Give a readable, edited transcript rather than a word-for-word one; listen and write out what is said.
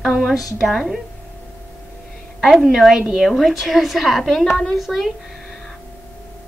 Almost done. I have no idea what just happened, honestly.